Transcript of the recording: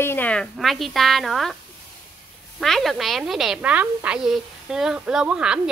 Nè, Makita nữa. Máy lực này em thấy đẹp lắm, tại vì lô bố hổm.